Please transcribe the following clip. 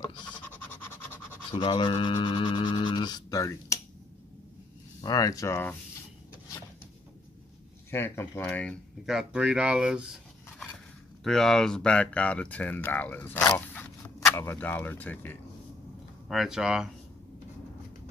$2.30. All right, y'all. Can't complain. You got $3. $3 back out of $10 off of a dollar ticket. All right, y'all.